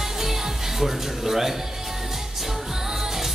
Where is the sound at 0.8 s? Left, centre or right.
Centre.